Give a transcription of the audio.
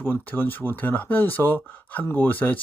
출근, 퇴근, 출근, 퇴근 하면서 한 곳에.